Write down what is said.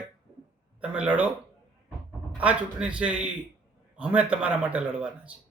તમે લડો, આ ચૂંટણી છે એ અમે તમારા માટે લડવાના છે.